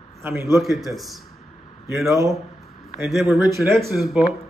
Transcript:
I mean, look at this, you know? And then with Richard Edson's book,